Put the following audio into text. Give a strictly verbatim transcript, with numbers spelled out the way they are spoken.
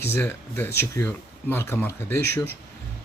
sekize de çıkıyor. Marka marka değişiyor.